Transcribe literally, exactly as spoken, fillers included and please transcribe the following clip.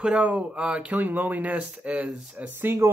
Put out uh, Killing Loneliness as a single.